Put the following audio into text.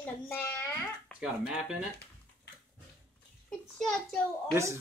And a map. It's got a map in it. It's such a This is